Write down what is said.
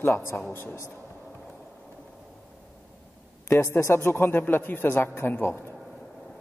Lazarus ist. Der ist deshalb so kontemplativ, der sagt kein Wort.